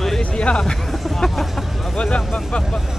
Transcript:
Siap. Bang, bang, bang, bang.